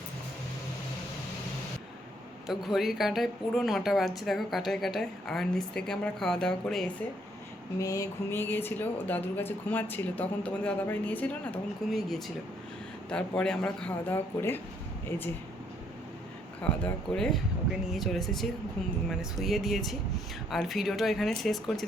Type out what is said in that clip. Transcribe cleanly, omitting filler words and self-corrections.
তো ঘড়ির কাঁটায় পুরো 9টা বাজছে, দেখো কাঁটায় কাঁটায়। আর নিচ থেকে আমরা খাওয়া দাওয়া করে এসে মেয়ে ঘুমিয়ে গিয়েছিলো, ও দাদুর কাছে ঘুমাচ্ছিল, তখন তোমাদের দাদাভাই নিয়েছিল না, তখন ঘুমিয়ে গিয়েছিল। তারপরে আমরা খাওয়া দাওয়া করে, এই যে খাওয়া দাওয়া করে ওকে নিয়ে চলে এসেছি, ঘুম মানে শুইয়ে দিয়েছি। আর ভিডিওটা এখানে শেষ করছি।